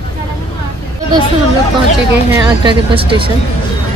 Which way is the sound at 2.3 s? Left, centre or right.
Centre.